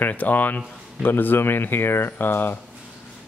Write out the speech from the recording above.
Turn it on. I'm gonna zoom in here.